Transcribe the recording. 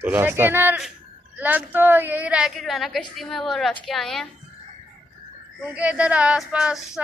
तो रास्ता लेकिन लग तो यही रहा है कि जो है ना कश्ती में वो रख के आए हैं, क्योंकि इधर आसपास।